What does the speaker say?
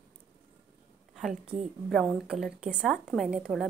हल्की brown colour के साथ मैंने थोड़ा।